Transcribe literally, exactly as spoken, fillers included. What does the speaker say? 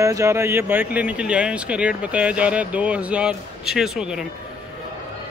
जा रहा है। ये बाइक लेने के लिए आए हैं, इसका रेट बताया जा रहा है दो हज़ार छः सौ दरम।